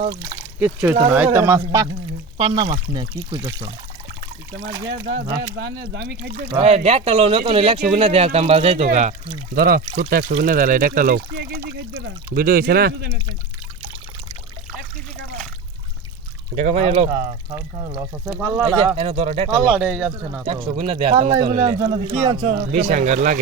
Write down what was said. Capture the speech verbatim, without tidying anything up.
কিচ্ছু হইতো না, এটা মাছ পাক পান্না মাছ নিয়ে কি কইতাছ? এই ডেকটা লও, নতুন একশো গুণা দেয়ালতাম বা যাইতো গা। ধরো সুটটা একশো গুণা দেয়াল, ডেকটা লও। ভিডিও হইছে না? দেখা পানি লও। খাওন খাওয়া লস আছে, পাল্লাটা এই যে এনে ধরো ডেকটা লও। পাল্লাটা যাচ্ছে না তো। একশো গুণা দেয়ালতাম পাল্লাই বলে আনছো না, কি আনছো? বিশ আঙ্গার লাগে।